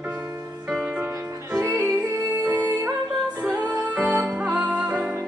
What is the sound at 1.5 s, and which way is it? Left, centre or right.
Music, right.